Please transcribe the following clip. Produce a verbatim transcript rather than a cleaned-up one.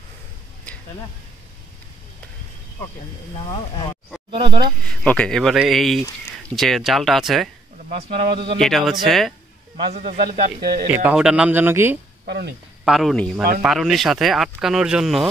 ওকে, এবারে এই যে জালটা আছে, এটা হচ্ছে এই বাহুটার নাম যেন কি? পারুনি। পারুনি, মানে পারুনির সাথে আটকানোর জন্য।